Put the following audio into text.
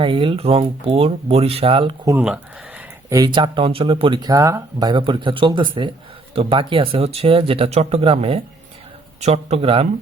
রংপুর, বরিশাল, খুলনা, এই চারটা অঞ্চলের পরীক্ষা, ভাইবা পরীক্ষা চলতেছে। তো বাকি আছে হচ্ছে যেটা চট্টগ্রামে, চট্টগ্রাম।